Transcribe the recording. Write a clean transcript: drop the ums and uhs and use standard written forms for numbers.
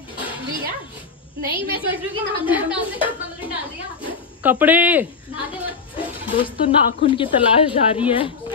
नहीं, मैं सोच रही हूँ कि नहाते वक्त आपने कितना डाल दिया कपड़े। दोस्तों नाखून की तलाश जारी है।